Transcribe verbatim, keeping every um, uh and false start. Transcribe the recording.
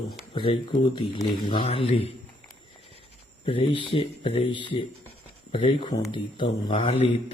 ပရိတ်ကိုးတီလေး ငါး လေး ပရိတ်ရှစ် ပရိတ်ရှစ် ပရိတ်ခွန်တီသုံး ငါး လေး။